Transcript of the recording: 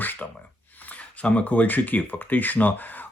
Коштами. Саме Ковальчуки фактично.